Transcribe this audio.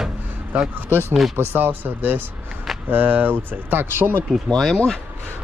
Так, хтось не вписався десь у цей. Так, що ми тут маємо?